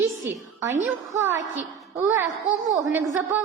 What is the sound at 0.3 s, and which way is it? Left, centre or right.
A woman's voice, centre.